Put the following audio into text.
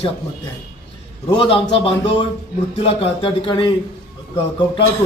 आत्महत्या आहे. रोज आमचा बांधव मृत्यूला त्या ठिकाणी कवटाळतो.